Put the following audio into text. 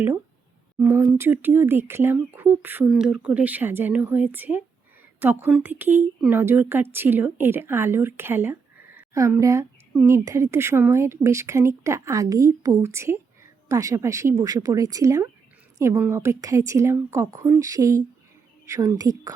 মঞ্চটিও দেখলাম খুব সুন্দর করে সাজানো হয়েছে। তখন থেকেই নজর কাড়ছিল এর আলোর খেলা। আমরা নির্ধারিত সময়ের বেশ খানিকটা আগেই পৌঁছে পাশাপাশি বসে পড়েছিলাম এবং অপেক্ষায় ছিলাম কখন সেই সন্ধিক্ষণ।